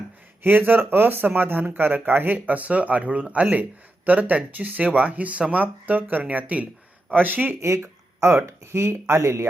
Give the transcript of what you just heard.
हे जर असमाधानकारक आहे असं आढळून आले तर त्यांची सेवा ही समाप्त करण्यात येईल, अशी एक अट ही आलेली.